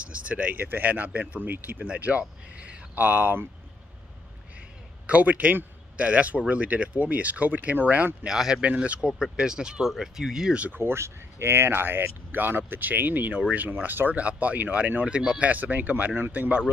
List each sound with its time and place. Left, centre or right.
0.0 s speech: right
5.0 s speech: right
8.3 s speech: centre
8.5 s speech: right
9.0 s speech: centre
10.8 s speech: right